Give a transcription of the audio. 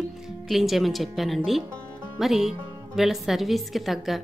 Clean చేయమని చెప్పానండి. మరి వీళ్ళ సర్వీస్కి తగ్గ